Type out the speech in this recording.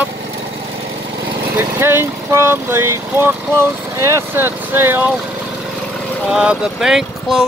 It came from the foreclosed asset sale. The bank closed.